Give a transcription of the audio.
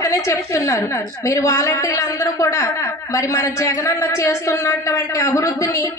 చెప్తున్నారు. మీరు వాలంటీర్లు అందరూ కూడా మరి మన జగనన్న చేస్తున్నటువంటి అభివృద్ధిని.